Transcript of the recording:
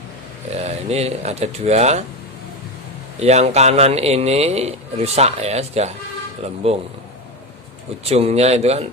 Ya, ini ada dua. Yang kanan ini rusak ya, sudah lembung. Ujungnya itu kan.